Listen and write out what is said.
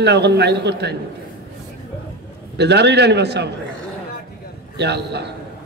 না, অখন মাইর করতায় নি? বেজার অইরা নি বা সাব? ইয়া আল্লাহ।